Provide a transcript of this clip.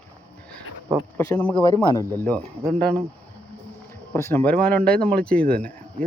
അപ്പോൾ പക്ഷേ നമുക്ക് വരുമാനമില്ലല്ലോ, അതുകൊണ്ടാണ് പ്രശ്നം. വരുമാനം ഉണ്ടായി നമ്മൾ ചെയ്തു തന്നെ.